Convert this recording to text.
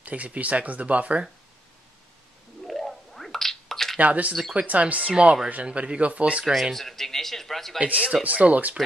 Takes a few seconds to buffer. Now this is the QuickTime small version, but if you go full screen, it still looks pretty.